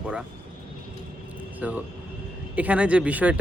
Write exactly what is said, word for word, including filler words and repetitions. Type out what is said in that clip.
পড়া। তো এখানে যে বিষয়টা।